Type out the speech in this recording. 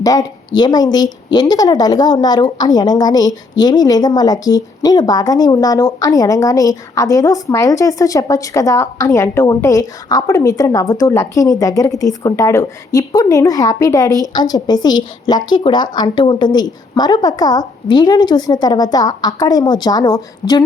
Dad ఏమైంది, ఎందుకలా డల్గా ఉన్నారు అని అనగానే, ఏమీ లేదమ్మా లక్కీ, నేను బాగానే ఉన్నాను అని అనగానే, అదేదో స్మైల్ చేస్తూ చెప్పొచ్చు కదా అని అంటూ ఉంటే అప్పుడు మిత్ర నవ్వుతూ లక్కీని దగ్గరికి తీసుకుంటాడు. ఇప్పుడు నేను హ్యాపీ డాడీ అని చెప్పేసి లక్కీ కూడా అంటూ ఉంటుంది. మరోపక్క వీడియోని చూసిన తర్వాత అక్కడేమో జాను జున్ను.